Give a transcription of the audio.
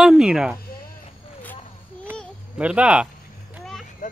Mira. ¿Verdad?